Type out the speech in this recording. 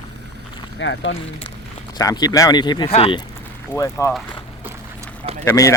เนี่ยต้น สามคลิปแล้วนี่คลิปที่สี่ โอ้ยพ่อ จะมี